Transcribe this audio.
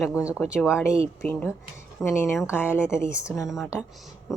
గుంజుకొచ్చి వాడే ఇప్పిండు. ఇంకా నేనేమో కాయలు అయితే తీస్తున్నాను అనమాట.